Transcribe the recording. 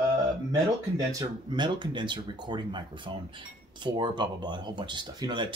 Metal condenser recording microphone for blah, blah, blah, a whole bunch of stuff. You know, that.